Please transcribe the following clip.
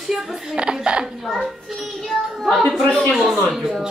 Последние 2 дня. А ты просила Надю.